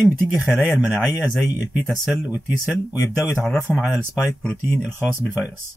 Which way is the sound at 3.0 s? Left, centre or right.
Left.